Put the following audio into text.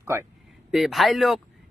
কয়। তে ভাই লোক।